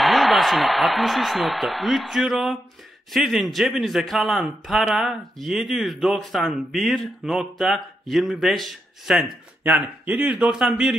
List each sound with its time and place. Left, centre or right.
0.0 s a man's voice: centre
9.6 s a man's voice: centre